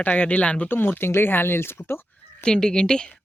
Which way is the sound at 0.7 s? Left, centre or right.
Left.